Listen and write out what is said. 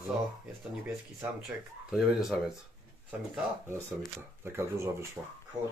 Co? Jest to niebieski samczyk. To nie będzie samiec. Samica? To samica. Taka duża wyszła.